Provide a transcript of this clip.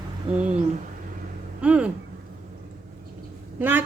น่า